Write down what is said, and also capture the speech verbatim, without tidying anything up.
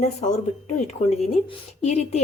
ಸವರ್ಬಿಟ್ಟು ಇಟ್ಕೊಂಡಿದ್ದೀನಿ. ಈ ರೀತಿ.